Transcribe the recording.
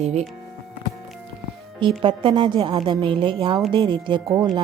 ಈ ಪತ್ತನಾಜೆ ಆದ ಮೇಲೆ ಯಾವುದೇ ರೀತಿಯ ಕೋಲ.